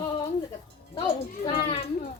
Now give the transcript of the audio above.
อง แล้วก็ต้มสาม